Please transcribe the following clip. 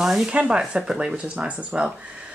You can buy it separately, which is nice as well.